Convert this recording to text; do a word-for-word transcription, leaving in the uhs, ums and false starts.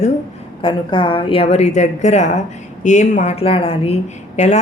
కనుక ఎవరి దగ్గర ఏం మాట్లాడాలి, ఎలా.